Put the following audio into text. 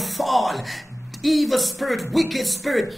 Fall. Evil spirit, wicked spirit.